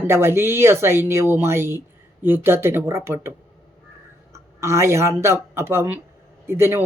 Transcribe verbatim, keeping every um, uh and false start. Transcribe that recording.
തന്റെ വലിയ സൈന്യവുമായി യുദ്ധത്തിന് പുറപ്പെട്ടു. ആയാന്തം. അപ്പം ഇതിനു.